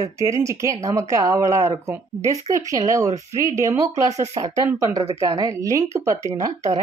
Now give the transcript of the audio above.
தெரிஞ்சிக்க நமக்கு ஆவலாக இருக்கும். டிஸ்கிரிப்ஷனில் ஒரு free demo classes attend பண்ணுறதுக்கான லிங்க் பார்த்தீங்கன்னா தரேன்.